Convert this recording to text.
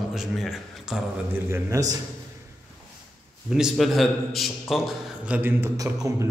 جميع القرارات ديال كاع الناس. بالنسبة لهاد الشقة غادي نذكركم.